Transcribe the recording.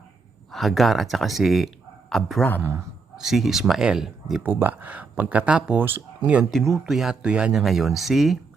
Hagar at saka si Abram, si Ismael, di po ba? Pagkatapos, ngayon, tinutuya-tuya niya ngayon si